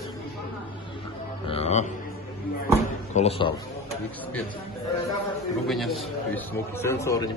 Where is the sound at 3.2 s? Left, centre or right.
Centre.